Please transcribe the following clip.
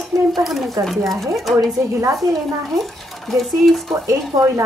Flame पर हमने कर दिया है और इसे हिलाते रहना है। जैसे ही इसको एक बॉईल।